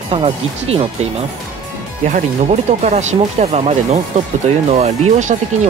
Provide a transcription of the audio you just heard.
さんがぎっちり乗っています。やはり登戸から下北沢までノンストップというのは利用者的に